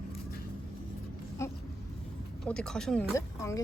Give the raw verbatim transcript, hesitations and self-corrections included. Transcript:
어? 어디 가셨는데? 안.